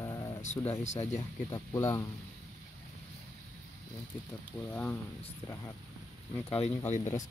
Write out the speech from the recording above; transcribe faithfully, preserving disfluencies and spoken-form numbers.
Sudahi saja, kita pulang ya, kita pulang istirahat. Ini kalinya kali deres.